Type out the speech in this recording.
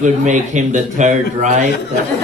Would make him the Third Reich.